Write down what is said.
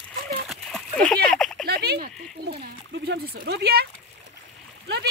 로비야, 로비? 로비 잘못했어. 로비야? 로비.